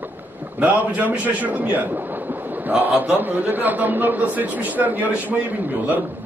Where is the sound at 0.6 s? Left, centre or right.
Right.